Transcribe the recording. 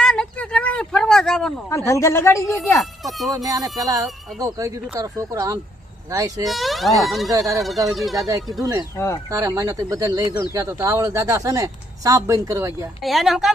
નક્કી કરે ફરવા જવાનું. આમ ધંધે લગાડી ગયો ક્યાં? પણ તો મેં આને પેલા અગાઉ કહી દીધું, તારો છોકરો આમ જાય છે, એને સમજાય. તારે વગાવી દાદાએ કીધું ને, તારે માન્યો તો બધાને લઈ જાઉં ને કહેતો તો આવડે દાદા છે ને સાપ બંધ કરવા ગયા. એને હું કામ?